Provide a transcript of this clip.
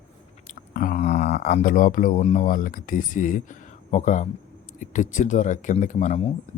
అందులోపల ఉన్న వాళ్ళకి తీసి ఒక టచ్ ద్వారా కిందకి మనము.